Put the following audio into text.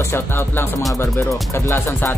Shout out lang sa mga barbero. Kadalasan sa